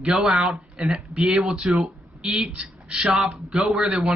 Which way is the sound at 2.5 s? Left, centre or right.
Centre.